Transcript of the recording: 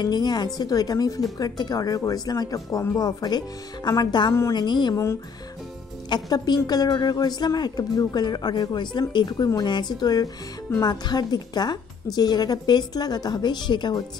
ট্রেন্ডিংয়ে আছে। তো এটা আমি ফ্লিপকার্ট থেকে অর্ডার করেছিলাম একটা কম্বো অফারে, আমার দাম মনে নেই, এবং একটা pink colour order করেছিলাম আর একটা blue colour order করেছিলাম, এটুকুই মনে আছে। তো এর মাথার দিকটা যে জায়গাটা পেস্ট লাগাতে হবে সেটা হচ্ছে।